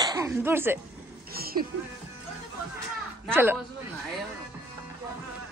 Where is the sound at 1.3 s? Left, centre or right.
Right.